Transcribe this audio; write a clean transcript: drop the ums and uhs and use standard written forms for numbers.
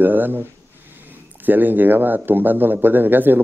Ciudadanos. Si alguien llegaba tumbando la puerta de mi casa, yo lo